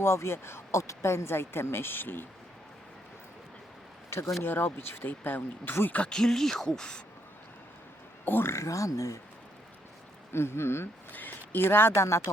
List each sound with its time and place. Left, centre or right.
0.0 s speech: left
4.4 s speech: left
5.9 s speech: left
6.1 s speech: centre
8.2 s speech: left
8.6 s speech: left
10.3 s speech: left